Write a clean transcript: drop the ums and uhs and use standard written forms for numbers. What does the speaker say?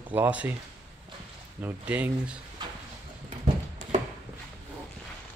Glossy, no dings.